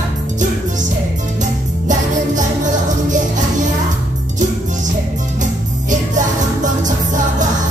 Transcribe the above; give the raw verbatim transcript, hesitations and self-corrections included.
둘, 셋, 넷. 나는 날마다 오는 게 아니야. 둘, 셋, 넷. 일단 한번 잡숴봐.